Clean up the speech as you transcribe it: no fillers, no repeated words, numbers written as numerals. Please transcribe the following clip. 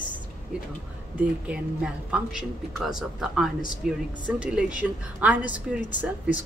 You know, they can malfunction because of the ionospheric scintillation. Ionosphere itself is